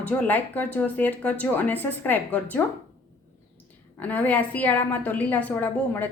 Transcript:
જો લાઈક કરજો, શેર કરજો અને સબસ્ક્રાઈબ કરજો. અને હવે આ શિયાળામાં તો લીલા સોળા બહુ મળે.